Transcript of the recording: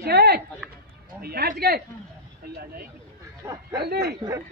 गए, खींच गए जल्दी।